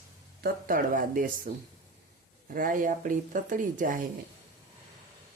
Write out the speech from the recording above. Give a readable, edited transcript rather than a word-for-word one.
તતડવા દેશું. રાઈ આપણી તતડી જાહે.